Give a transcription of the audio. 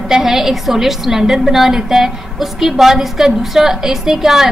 है, एक solid cylinder बना लेता है। उसके बाद इसका दूसरा, इसने क्या